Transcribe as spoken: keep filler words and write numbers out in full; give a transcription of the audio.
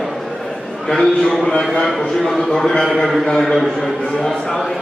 ಕೆಳದಿ ಶಿವಪ್ಪ ನಾಯಕ ಕೃಷಿ ಮತ್ತು ತೋಟಗಾರಿಕಾ ವಿಜ್ಞಾನಗಳ ವಿಶ್ವವಿದ್ಯಾಲಯ.